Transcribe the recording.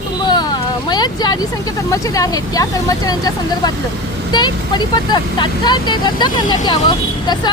मयत जे अधिसंख्य कर्मचारी आहेत त्या कर्मचाऱ्यांच्या संदर्भातलं ते परिपत्रक तात्काळ ते रद्द करण्यात यावं. तसं.